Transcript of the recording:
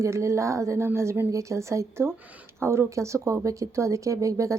ಇರಲಿಲ್ಲ, ಆದರೆ ನನ್ನ ಹಸ್ಬೆಂಡ್ಗೆ ಕೆಲಸ ಇತ್ತು, ಅವರು ಕೆಲ್ಸಕ್ಕೆ ಹೋಗಬೇಕಿತ್ತು. ಅದಕ್ಕೆ ಬೇಗ ಬೇಗ.